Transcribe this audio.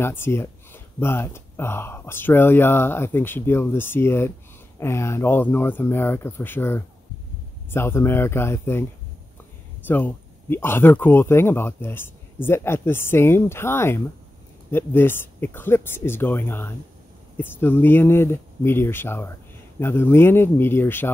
Not see it, but Australia, I think, should be able to see it, and all of North America for sure. South America, I think. So the other cool thing about this is that at the same time that this eclipse is going on, it's the Leonid meteor shower. Now, the Leonid meteor shower